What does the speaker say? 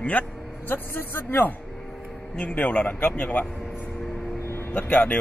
Nhất rất rất rất nhỏ nhưng đều là đẳng cấp nha các bạn. Tất cả đều.